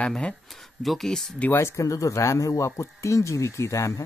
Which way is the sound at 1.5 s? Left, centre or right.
Left.